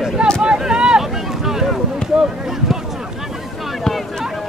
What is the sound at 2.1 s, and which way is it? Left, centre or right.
Speech, centre.